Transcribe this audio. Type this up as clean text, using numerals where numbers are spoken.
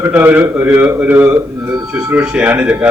ഒരു ഒരു ഒരു ശുശ്രൂഷയാണിത്.